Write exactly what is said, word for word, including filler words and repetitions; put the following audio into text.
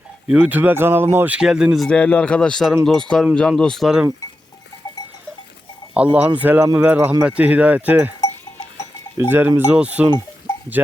YouTube kanalıma hoş geldiniz değerli arkadaşlarım, dostlarım, can dostlarım. Allah'ın selamı ve rahmeti, hidayeti üzerimize olsun.